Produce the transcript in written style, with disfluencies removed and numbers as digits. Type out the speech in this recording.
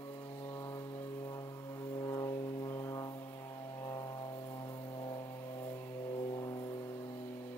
(no speech)